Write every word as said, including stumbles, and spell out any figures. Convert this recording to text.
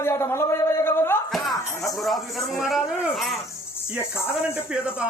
ఆట మళ్ళా పోయే కదరా. అప్పుడు రాజు ధర్మ మహారాజు ఇక కాదనంటే పేద.